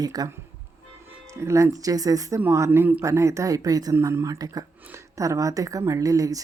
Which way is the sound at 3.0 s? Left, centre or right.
Right.